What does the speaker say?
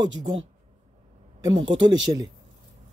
Jù gan, ẹ mọ nǹkan tó lè ṣẹlẹ̀.